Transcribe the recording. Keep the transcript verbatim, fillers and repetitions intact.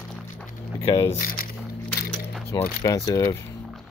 because it's more expensive.